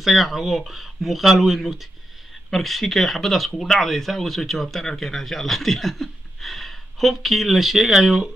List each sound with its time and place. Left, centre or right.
0.0 s speech: centre